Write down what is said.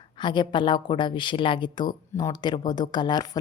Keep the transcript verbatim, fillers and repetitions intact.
ಹಾಗೆ ಪಲಾವ್ ಕೂಡ ವಿಶಿಲಾಗಿತ್ತು, ನೋಡ್ತಿರ್ಬೋದು ಕಲರ್ಫುಲ್.